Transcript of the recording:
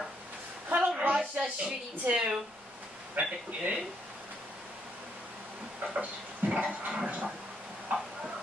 I don't watch that shitty too. Okay.